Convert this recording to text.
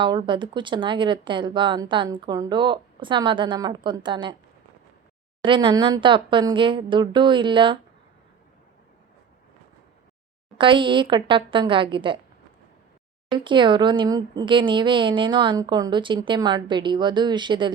ಅವಳ ಬದುಕು ಚೆನ್ನಾಗಿರುತ್ತೆ ಅಲ್ವಾ ಅಂತ ಅಂದ್ಕೊಂಡು ಸಮಾಧಾನ ಮಾಡ್ಕೊತಾನೆ. ಆದರೆ ನನ್ನಂಥ ಅಪ್ಪನಿಗೆ ದುಡ್ಡು ಇಲ್ಲ, ಕೈ ಕಟ್ಟಾಕ್ದಂಗಾಗಿದೆ. ದೇವಕಿಯವರು, ನಿಮಗೆ ನೀವೇ ಏನೇನೋ ಅಂದ್ಕೊಂಡು ಚಿಂತೆ ಮಾಡಬೇಡಿ. ವಧು ವಿಷಯದಲ್ಲಿ.